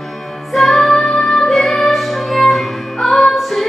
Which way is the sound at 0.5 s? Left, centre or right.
Centre.